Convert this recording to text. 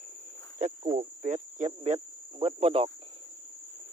จะกูเบ็ดเก็บเบ็ดเบิดบ่ดอก